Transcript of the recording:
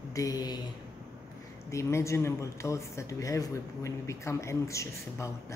The imaginable thoughts that we have when we become anxious about.